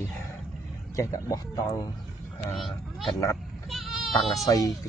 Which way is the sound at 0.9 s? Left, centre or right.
Left.